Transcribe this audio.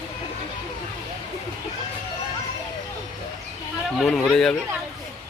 মন ভরে যাবে।